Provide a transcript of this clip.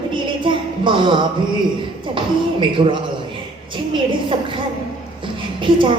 พอดีเลยจ้ะ มาหาพี่ จ้ะพี่ มีธุระอะไร ฉันมีเรื่องสำคัญ พี่จ๋า